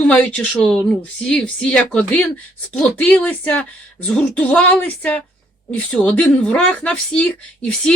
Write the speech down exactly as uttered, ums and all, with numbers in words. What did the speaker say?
Думаючи, що, ну, всі, всі як один сплотилися, згуртувалися, і все, один враг на всіх, і всі.